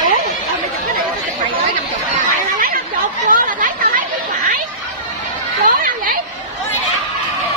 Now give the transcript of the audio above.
Mày lấy 50. Mày lấy 50, cô là lấy tao lấy không phải. Cô làm vậy?